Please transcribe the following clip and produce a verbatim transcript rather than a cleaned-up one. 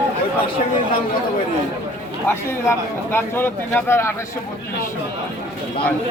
ওই পাঁচশো দাম কত করে? পাশের দাম দাম হলো তিন হাজার আঠাশশো বত্রিশশো।